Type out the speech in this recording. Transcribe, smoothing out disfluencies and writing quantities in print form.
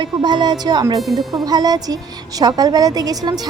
খুব ভালো আছো, আমরাও কিন্তু খুব ভালো আছি। সকালবেলাতে গেছিলাম।